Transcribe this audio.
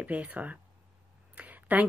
Better. Thank